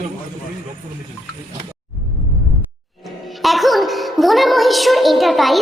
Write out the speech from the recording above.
এখন ভোলা মহেশ্বর এন্টারপ্রাইজ।